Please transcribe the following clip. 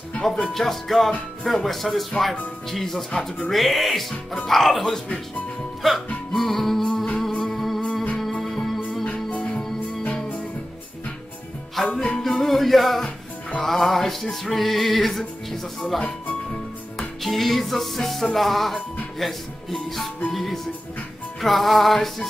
Of the just God were satisfied. Jesus had to be raised by the power of the Holy Spirit. Huh. Hallelujah. Christ is risen. Jesus is alive. Jesus is alive. Yes, He's risen. Christ is